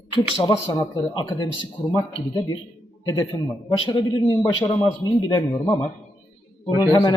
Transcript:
Türk Savaş Sanatları Akademisi kurmak gibi de bir hedefim var. Başarabilir miyim, başaramaz mıyım bilemiyorum ama bunun hemen